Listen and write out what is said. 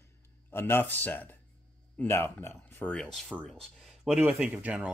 Enough said. No, for reals, for reals. What do I think of General